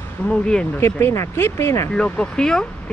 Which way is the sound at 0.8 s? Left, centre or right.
Left.